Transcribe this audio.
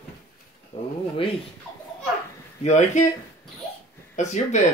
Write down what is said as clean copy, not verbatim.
Oh, wait. You like it? That's your bed.